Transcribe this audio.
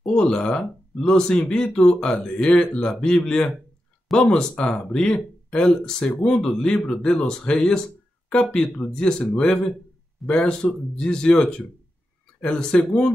Hola, los invito a leer la Biblia. Vamos a abrir el segundo libro de los Reyes, capítulo 19, verso 18. El segundo.